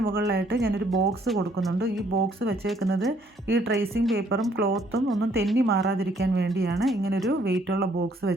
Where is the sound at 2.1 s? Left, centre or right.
Right.